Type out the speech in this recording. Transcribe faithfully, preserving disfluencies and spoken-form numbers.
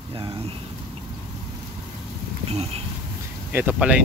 Yan. Ito pala yung